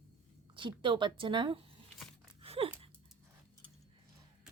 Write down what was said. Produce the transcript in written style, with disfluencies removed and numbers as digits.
ছিটতেও পারছে না।